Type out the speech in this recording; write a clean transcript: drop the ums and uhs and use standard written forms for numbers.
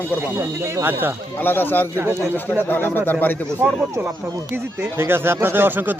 করবো আমরা। আচ্ছা, আলাদা চার্জ দেবো 50 টাকা, তাহলে আমরা তার বাড়িতে পৌঁছে দেবো। সর্বোচ্চ লাভ থাকবো কেজিতে। ঠিক আছে, আপনাদের অসংখ্য।